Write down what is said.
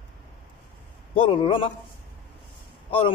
Bol olur ama.